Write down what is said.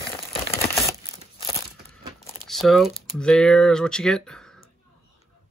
So there's what you get.